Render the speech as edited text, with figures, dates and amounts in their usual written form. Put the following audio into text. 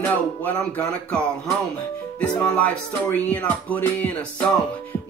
Know what I'm gonna call home. This my life story and I put it in a song.